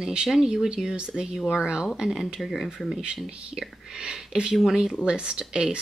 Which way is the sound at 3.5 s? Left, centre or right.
Centre.